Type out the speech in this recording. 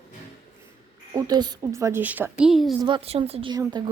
To jest U20i z 2010.